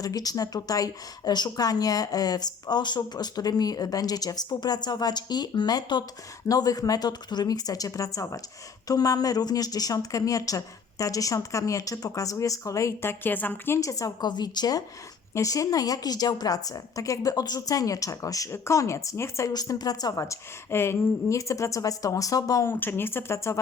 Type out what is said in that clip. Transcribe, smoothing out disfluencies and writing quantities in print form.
Energiczne tutaj szukanie osób, z którymi będziecie współpracować i metod, nowych metod, którymi chcecie pracować. Tu mamy również dziesiątkę mieczy. Ta dziesiątka mieczy pokazuje z kolei takie zamknięcie całkowicie się na jakiś dział pracy, tak jakby odrzucenie czegoś, koniec, nie chcę już z tym pracować, nie chcę pracować z tą osobą, czy nie chcę pracować.